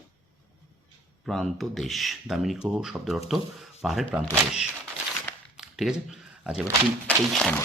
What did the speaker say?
প্রান্ত দেশ। দামিনী কোহ শব্দের অর্থ পাহাড়ের প্রান্ত দেশ। ঠিক আছে। আচ্ছা, এবার 3 H নম্বর।